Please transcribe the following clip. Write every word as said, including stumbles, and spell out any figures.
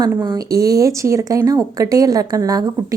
మనము ఏ ఏ చీరకైనా ఒక్కటే రకంలాగా కుట్టి.